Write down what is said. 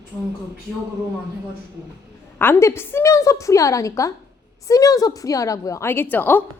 저는 그 기억으로만 해가지고. 안 돼. 쓰면서 풀이하라니까? 쓰면서 풀이하라고요. 알겠죠? 어?